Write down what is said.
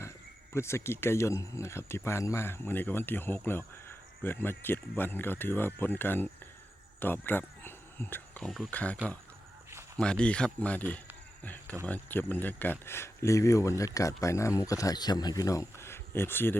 พฤศจิกายนนะครับที่ผ่านมาเมื่อนี้ก็วันที่ 6 แล้ว เปิดมา 7 วันก็ถือว่าผลการ ตอบรับ ของลูกค้าก็ มาดีครับมาดี ก็มาเก็บบรรยากาศรีวิวบรรยากาศไปหน้าหมูกระทะแคมป์ให้พี่น้อง FC ได้